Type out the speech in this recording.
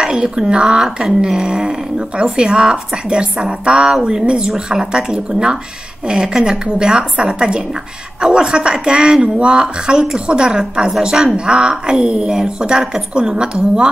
اللي كنا كنوقعوا فيها في تحضير السلطة والمزج والخلطات اللي كنا كنركبوا بها السلطة ديالنا. أول خطأ كان هو خلط الخضر الطازجه مع الخضر كتكون مطهوه.